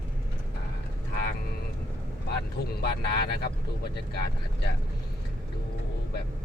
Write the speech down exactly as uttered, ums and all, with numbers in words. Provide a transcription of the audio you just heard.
อ่าทาง บ้านทุ่งบ้านนานะครับ ดูบรรยากาศอาจจะ ดูแบบ